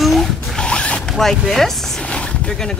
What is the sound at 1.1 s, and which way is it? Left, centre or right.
Speech, centre.